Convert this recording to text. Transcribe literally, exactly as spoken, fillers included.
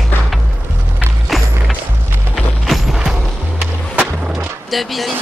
Dub is in.